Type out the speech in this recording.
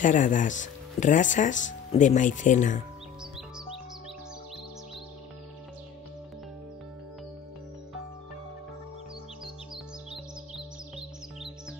Cucharadas rasas de maicena.